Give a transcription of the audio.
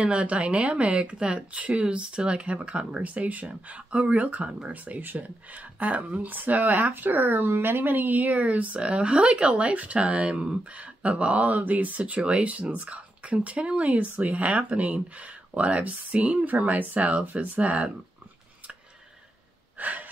A dynamic that choose to like have a conversation, a real conversation. So after many, many years, like a lifetime of all of these situations continuously happening, what I've seen for myself is that